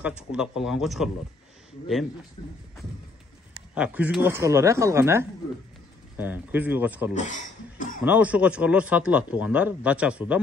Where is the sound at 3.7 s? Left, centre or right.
Centre.